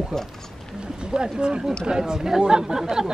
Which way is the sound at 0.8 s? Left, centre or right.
Right.